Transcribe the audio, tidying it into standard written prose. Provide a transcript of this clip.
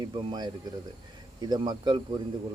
சமீபமாக இருக்கிறது. இதை மக்கள் புரிந்து கொள்ள.